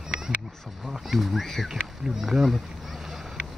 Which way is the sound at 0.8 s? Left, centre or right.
Centre.